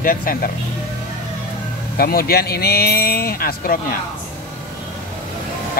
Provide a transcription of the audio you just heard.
Dead center. Kemudian ini askropnya.